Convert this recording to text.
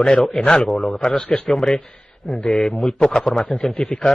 Pionero en algo. Lo que pasa es que este hombre de muy poca formación científica.